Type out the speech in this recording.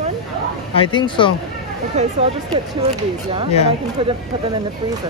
I think so. Okay, so I'll just get two of these, yeah? Yeah. And I can put them in the freezer.